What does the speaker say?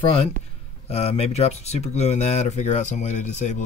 Front. Maybe drop some super glue in that or figure out some way to disable.